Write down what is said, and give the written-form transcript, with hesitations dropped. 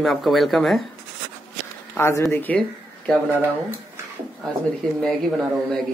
में आपका welcome है। आज मैं देखिए क्या बना रहा हूँ। आज मैं देखिए मैगी बना रहा हूँ। मैगी।